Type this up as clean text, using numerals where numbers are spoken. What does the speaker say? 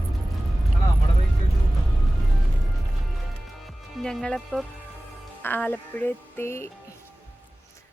ഞങ്ങളിപ്പോൾ ആലപ്പുഴ എത്തി.